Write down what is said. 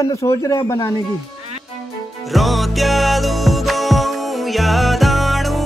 सोच रहे हैं बनाने की।